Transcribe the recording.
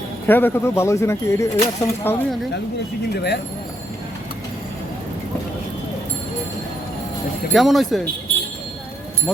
খেয়ে দেখো তো ভালো হয়েছে নাকি। এই এক চামচ খাওয়াবি আগে। কেমন হয়েছে?